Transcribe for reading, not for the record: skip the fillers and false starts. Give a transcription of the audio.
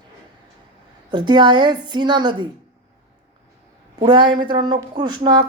तर ती आहे सीना नदी. पुढे आहे मित्रांनो, कृष्णा.